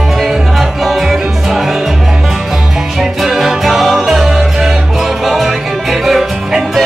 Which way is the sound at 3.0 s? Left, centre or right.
Centre.